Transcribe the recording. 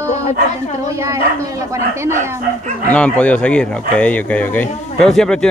Entró ya esto de la cuarentena, ya no pudimos. No han podido seguir, ok. Pero siempre tienen.